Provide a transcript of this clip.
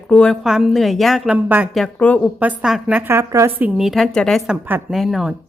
กลัวความเหนื่อยยากลำบากอย่ากลัวอุปสรรคนะคะ เพราะสิ่งนี้ท่านจะได้สัมผัสแน่นอน